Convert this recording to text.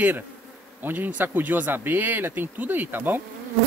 Onde a gente sacudiu as abelhas, tem tudo aí, tá bom?